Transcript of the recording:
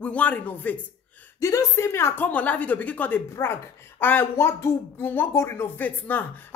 We want renovate. Did you see me? I come on live video begin call the brag. I want go renovate now.